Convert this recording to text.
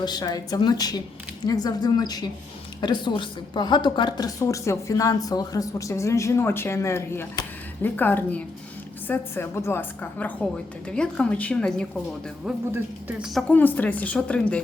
Лишається вночі, як завжди вночі. Ресурси. Багато карт ресурсів, фінансових ресурсів, жіноча енергія, лікарні. Все це, будь ласка, враховуйте. Дев'ятка мечів на дні колоди. Ви будете в такому стресі, що трындець.